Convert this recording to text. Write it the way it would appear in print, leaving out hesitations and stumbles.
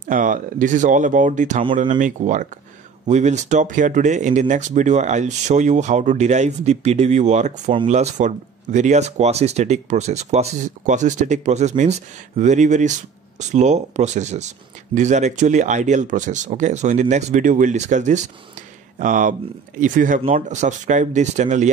This is all about the thermodynamic work. We will stop here today. In the next video, I'll show you how to derive the PdV work formulas for various quasistatic process. Quasistatic process means very, very slow processes. These are actually ideal process. Okay, so in the next video, we'll discuss this. If you have not subscribed this channel yet,